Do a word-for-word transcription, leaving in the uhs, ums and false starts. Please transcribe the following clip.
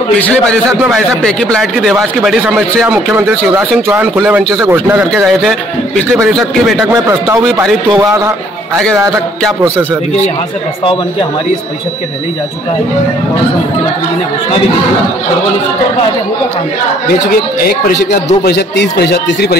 पिछले परिषद में भाई साहब पैकी प्लाट की देवास की बड़ी समस्या मुख्यमंत्री शिवराज सिंह चौहान खुले मंच से घोषणा करके गए थे। पिछली परिषद की बैठक में प्रस्ताव भी पारित हुआ था, आगे गया था, क्या प्रोसेस है? देखिए, यहाँ से प्रस्ताव बन के हमारी इस परिषद के पहले ही जा चुका है और उसमें मुख्यमंत्री जी ने घोषणा भी की थी और वो निश्चित तौर पर आगे होगा काम। बेचुके एक परिषद या दो परिषद, तीस परिषद, तीसरी परिषद।